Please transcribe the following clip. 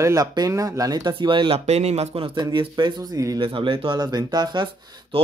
Vale la pena, la neta sí vale la pena, y más cuando está en 10 pesos y les hablé de todas las ventajas.